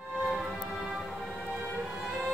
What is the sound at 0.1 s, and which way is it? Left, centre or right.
Music, centre.